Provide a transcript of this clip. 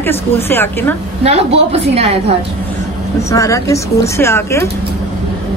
के स्कूल से आके ना बहुत पसीना आया था आज। सारा के स्कूल से आके।